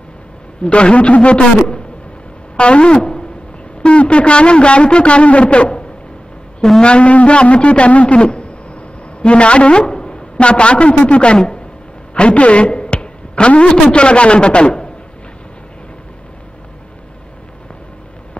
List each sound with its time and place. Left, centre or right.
0.7 s a man's voice: left
2.5 s a sound: left
3.8 s a man's voice: left
10.3 s a man's voice: left
12.1 s a sound: left
13.7 s a man's voice: left